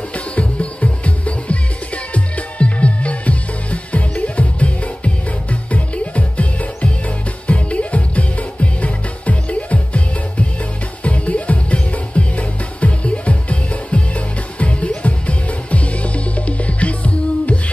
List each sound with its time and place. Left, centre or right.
0.1 s music: left